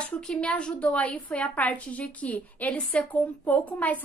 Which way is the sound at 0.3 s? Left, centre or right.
Centre.